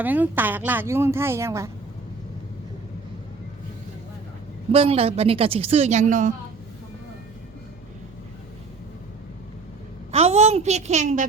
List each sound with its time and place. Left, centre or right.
0.0 s a woman's voice: centre
4.7 s a woman's voice: right
10.1 s a woman's voice: right